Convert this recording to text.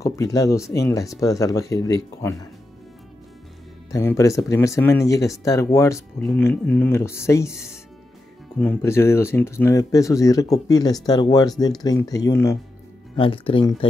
Recopilados en La Espada Salvaje de Conan. También para esta primera semana llega Star Wars volumen número 6 con un precio de 209 pesos y recopila Star Wars del 31 al 30.